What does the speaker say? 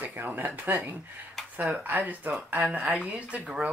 Sticking on that thing. So I just don't, and I use the Gorilla.